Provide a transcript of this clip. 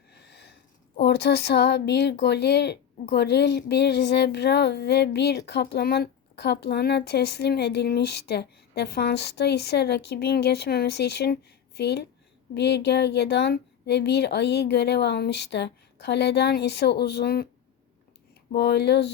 Orta saha bir goril, bir zebra ve bir kaplana teslim edilmişti. Defansta ise rakibin geçmemesi için fil, bir gergedan ve bir ayı görev almıştı. Kaleden ise uzun boylu.